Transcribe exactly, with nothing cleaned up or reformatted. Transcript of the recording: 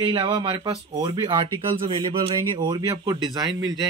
इसके अलावा हमारे पास और भी आर्टिकल्स अवेलेबल रहेंगे और भी आपको डिजाइन मिल जाएंगे।